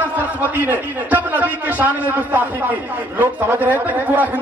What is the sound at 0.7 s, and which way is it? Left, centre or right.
A man's voice, right.